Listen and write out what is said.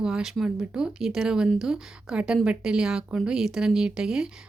Wash ಮಾಡಿಬಿಟ್ಟು ಈ ಥರ ಒಂದು ಕಾಟನ್ ಬಟ್ಟೆಯಲ್ಲಿ ಹಾಕ್ಕೊಂಡು ಈ ಥರ ನೀಟಾಗಿ.